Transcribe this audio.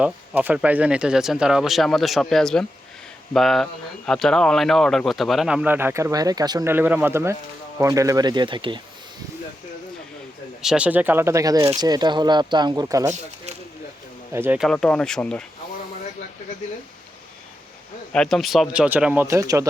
Offer প্রাইসে নিতে যাচ্ছেন তারা অবশ্যই আমাদের শপে আসবেন বা আপনারা অনলাইনেও অর্ডার করতে পারেন। আমরা ঢাকার বাইরে ক্যাশ অন ডেলিভারির মাধ্যমে হোম ডেলিভারি দিয়ে থাকি। শেষে যে কালারটা দেখা যাচ্ছে এটা হলো আপনার আঙ্গুর কালার। এই যে এই কালারটা অনেক সুন্দর, একদম সফট জর্জেটের মধ্যে 14।